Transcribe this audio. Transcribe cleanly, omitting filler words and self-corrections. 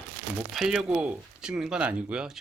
뭐 팔려고 찍는 건 아니고요.